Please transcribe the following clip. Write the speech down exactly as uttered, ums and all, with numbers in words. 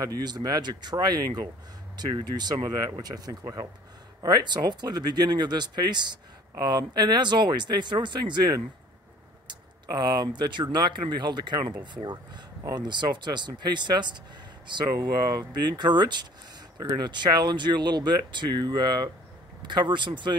How to use the magic triangle to do some of that, which I think will help. All right, so hopefully the beginning of this pace. Um, and as always, they throw things in um, that you're not gonna be held accountable for on the self-test and PACE test. So uh, be encouraged. They're gonna challenge you a little bit to uh, cover some things.